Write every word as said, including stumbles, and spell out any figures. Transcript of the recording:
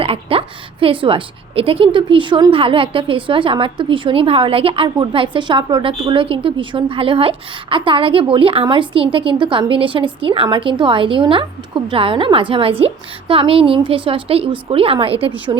একটা face wash. এটা কিন্তু ভীষণ ভালো একটা ফেস ওয়াশ, আমার তো ভীষণই ভালো লাগে। আর গুড ভাইবসের সব প্রোডাক্টগুলো কিন্তু ভীষণ ভালো হয়। আর তার আগে বলি, আমার স্কিনটা কিন্তু কম্বিনেশন স্কিন, আমার কিন্তু অয়েলিও না, খুব ড্রাইও না, মাঝামাঝি। তো আমি এই নিম ফেস ওয়াশটাই ইউজ করি, আমার এটা ভীষণই।